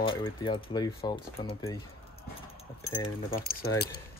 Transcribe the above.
With the AdBlue fault's going to be a pain in the backside.